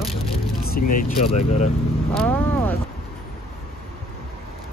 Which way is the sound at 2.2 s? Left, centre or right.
Centre.